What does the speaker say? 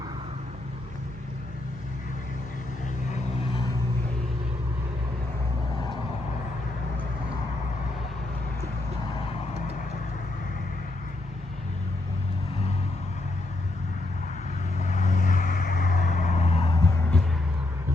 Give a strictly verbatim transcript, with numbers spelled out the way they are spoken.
(no speech)